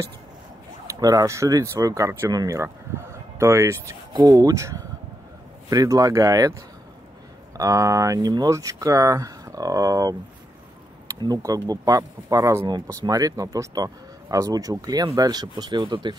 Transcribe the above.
Расширить свою картину мира. То есть коуч предлагает немножечко, ну, как бы по-разному посмотреть на то, что озвучил клиент. Дальше, после вот этой